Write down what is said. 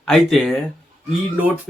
అయితే ఈ.